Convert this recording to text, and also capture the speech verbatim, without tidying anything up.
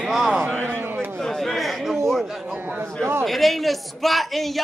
It ain't a spot in y'all.